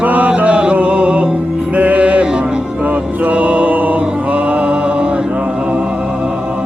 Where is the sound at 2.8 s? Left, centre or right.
Right.